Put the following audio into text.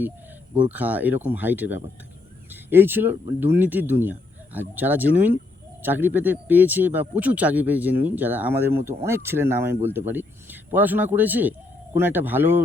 গোর্খা এরকম হাইটের ব্যাপার থাকে। এই ছিল দুর্নীতির দুনিয়া। আর যারা জেনুইন চাকরি পেয়েছে বা প্রচুর চাকরি পেয়েছে জেনুইন যারা, আমাদের মতো অনেক ছেলের নাম আমি বলতে পারি, পড়াশোনা করেছে, কোনো একটা ভালো।